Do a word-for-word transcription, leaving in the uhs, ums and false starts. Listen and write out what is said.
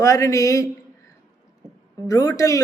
వారిని బ్రూటల్.